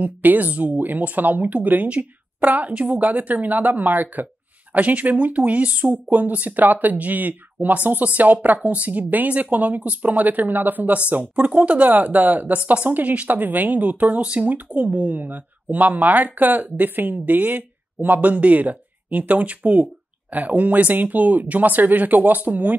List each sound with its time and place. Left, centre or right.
0.0 s speech: right